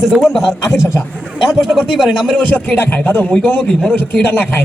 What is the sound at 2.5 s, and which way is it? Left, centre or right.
Speech, left.